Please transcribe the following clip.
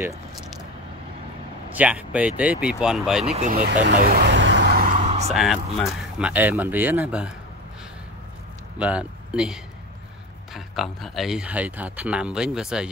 ចាស់ពេកទេ2008នេះគឺមើលទៅនៅស្អាតមកអែមមិនវាណាបាទ។ បាទនេះថាកង់ថាអីហើយថាថ្នាំវិញវាស្អី។